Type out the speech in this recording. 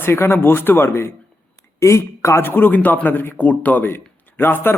সেখানে বসতে পারবে। এই কাজগুলো কিন্তু আপনাদেরকে করতে হবে। রাস্তার।